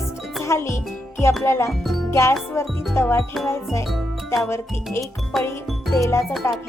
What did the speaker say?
झाली की आपल्याला गॅसवरती तवा ठेवायचा आहे, त्यावरती एक पळी तेलाचा टाकायचा.